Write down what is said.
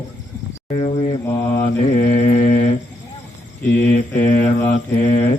วิมาเน ทีเประเท